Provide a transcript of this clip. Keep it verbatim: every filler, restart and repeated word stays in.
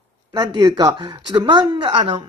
なんていうか、ちょっと漫画、あの、